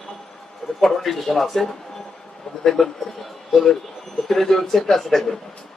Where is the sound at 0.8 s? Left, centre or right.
Centre.